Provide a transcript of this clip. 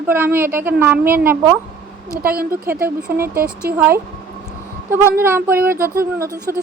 তারপর আমি এটাকে নামিয়ে নেব। এটা কিন্তু খেতে ভীষণই টেস্টি হয়। তো বন্ধুরা, আমার পরিবারের যতগুলো নতুন সদস্য।